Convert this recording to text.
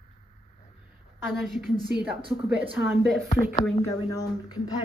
And as you can see, that took a bit of time, bit of flickering going on compared